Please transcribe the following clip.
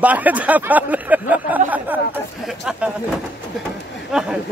बाले।